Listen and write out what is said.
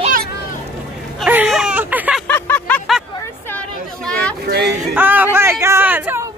Burst out into laughter. Crazy. Oh my God.